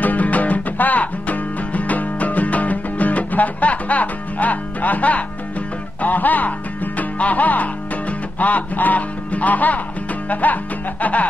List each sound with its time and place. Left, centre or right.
0.0 s music: left